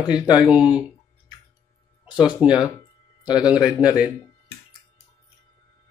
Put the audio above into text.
Nakita yung sauce niya, talagang red na red.